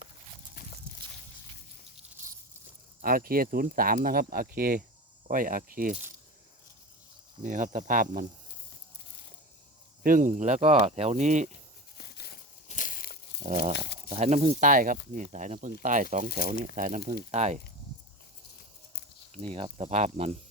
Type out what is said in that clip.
RK03นะครับ RK อ้อย RK นี่ครับสภาพมัน ซึ่งแล้วก็แถวนี้ สายน้ำผึ้งใต้ครับนี่สายน้ำผึ้งใต้สองแถวนี้สายน้ำผึ้งใต้ นี่ครับสภาพมัน